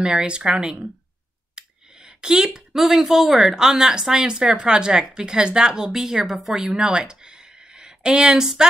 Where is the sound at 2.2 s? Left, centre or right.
Centre.